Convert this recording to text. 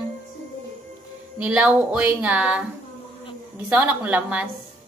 Nilaw-oy nga gisaw na akong lamas.